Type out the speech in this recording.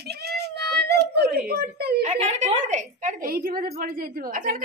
ଏଇଠି ବୋଧେ ପଡି ଯାଇଥିବ।